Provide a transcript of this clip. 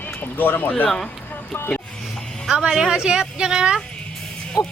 ผมโดนมาหมดแล้ว เหลือง เอาไปเลยค่ะเชฟ ยังไงคะ